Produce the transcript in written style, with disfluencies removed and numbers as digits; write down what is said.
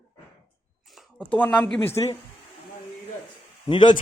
তোমার নাম কি মিস্ত্রি? নীরজ।